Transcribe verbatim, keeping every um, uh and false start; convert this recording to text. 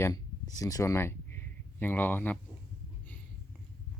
ยนชิ้นส่วนใหม่ ยังรอนะครับ